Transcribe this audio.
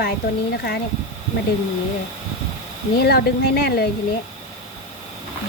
ายตัวนี้นะคะเนี่ยมาดึงอย่างนี้เลย นี้เราดึงให้แน่นเลยทีนี้